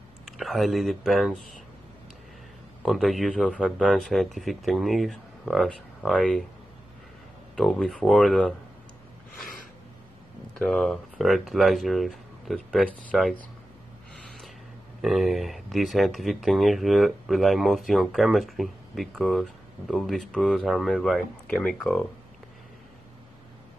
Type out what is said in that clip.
Highly depends on the use of advanced scientific techniques, as I told before, the fertilizers, the pesticides. These scientific techniques rely mostly on chemistry because all these products are made by chemical.